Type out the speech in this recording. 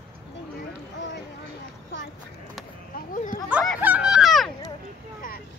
Finger or the only. Oh, come on!